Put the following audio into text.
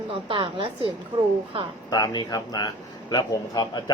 ต่างๆ และเสียงครูค่ะ ตามนี้ครับนะ และผมครับอาจารย์